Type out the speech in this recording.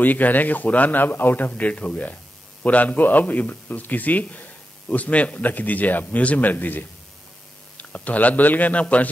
वो ये कह रहे हैं कि कुरान अब out of date हो गया है, कुरान को अब किसी उसमें रख दीजिए, आप म्यूजियम में रख दीजिए। अब तो हालात बदल गए ना, कुरान।